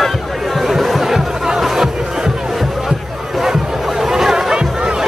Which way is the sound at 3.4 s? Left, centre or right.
Centre.